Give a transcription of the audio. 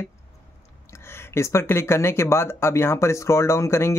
इस पर क्लिक करने के बाद अब यहाँ पर स्क्रॉल डाउन करेंगे।